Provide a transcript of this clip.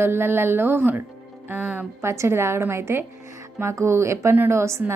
డొల్లలలో పచ్చడి తాగడం అయితే మాకు ఎప్పటి నుండో వస్తుంది.